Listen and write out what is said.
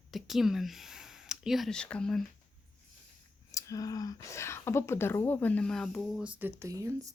Такими іграшками, або подарованими, або з дитинства.